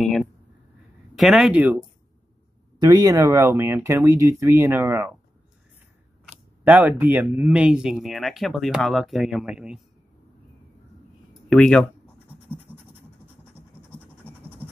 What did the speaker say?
Man. Can I do 3 in a row, man? Can we do 3 in a row? That would be amazing, man. I can't believe how lucky I am lately. Here we go.